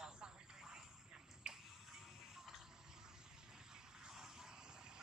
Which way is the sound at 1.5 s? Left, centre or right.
Right.